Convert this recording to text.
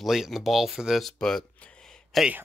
Late in the ball for this, but hey,